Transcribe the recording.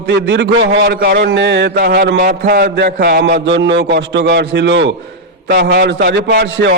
অতি দীর্ঘ হওয়ার কারণে তাহার মাথা দেখা আমার জন্য কষ্টকর ছিল। তাহার চারিপার্শ্বে।